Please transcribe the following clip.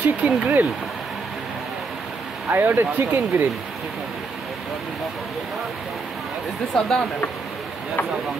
Chicken grill. I ordered chicken grill. Is this Adana? Yes, Adana.